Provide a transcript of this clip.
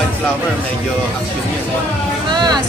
Flower, medyo action yun eh. Ah,